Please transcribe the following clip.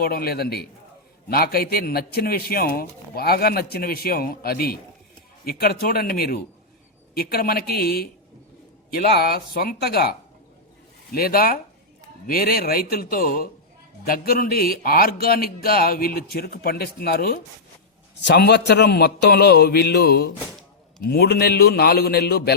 లేదండి. నాకైతే నచ్చిన విషయం, బాగా నచ్చిన విషయం అది. ఇక్కడ చూడండి మీరు, ఇక్కడ మనకి ఇలా సొంతగా లేదా వేరే రైతులతో దగ్గరుండి ఆర్గానిక్గా వీళ్ళు చెరుకు పండిస్తున్నారు. సంవత్సరం మొత్తంలో వీళ్ళు 3 నెలలు 4 నెలలు.